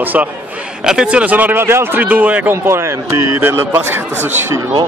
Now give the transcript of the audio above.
Attenzione, sono arrivati altri due componenti del basket su Cimo.